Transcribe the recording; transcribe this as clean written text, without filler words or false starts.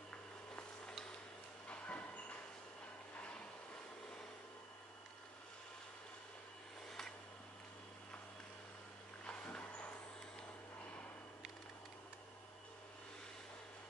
(no speech)